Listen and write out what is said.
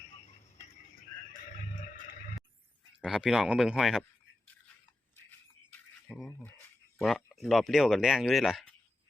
นะครับพี่น้องมาเบิ่งห้อยครับ โอ้ รอบเลี้ยวกันแรงอยู่เด้ล่ะ